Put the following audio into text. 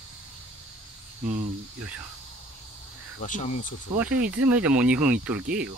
うん、よいしょ。わしはもうそろそろ。わしいつめでも2分いっとるけよ。